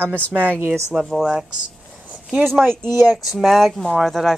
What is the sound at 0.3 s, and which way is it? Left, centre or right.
Speech, right.